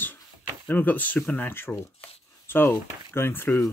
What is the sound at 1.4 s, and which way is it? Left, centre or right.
Speech, left.